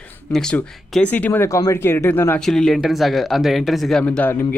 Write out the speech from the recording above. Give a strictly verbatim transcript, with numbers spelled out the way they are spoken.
Next K C T ಮತ್ತು ಕಾಮೆಡ್ K ಎರಡರಿಂದ actually ಇಲ್ಲಿ ಎಂಟ್ರೆನ್ಸ್ ಆಗ ಅಂದರೆ ಎಂಟ್ರೆನ್ಸ್ ಎಕ್ಸಾಮಿಂದ ನಿಮಗೆ.